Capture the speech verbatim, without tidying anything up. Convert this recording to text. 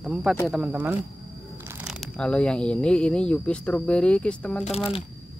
Tempat ya teman-teman. Kalau yang ini, ini Yupi Strawberry Kiss teman-teman.